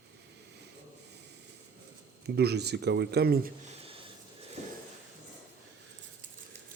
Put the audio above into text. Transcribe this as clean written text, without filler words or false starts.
Дуже цікавий камінь.